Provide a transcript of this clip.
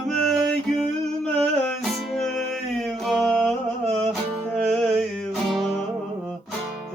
Gülmez eyvah, eyvah.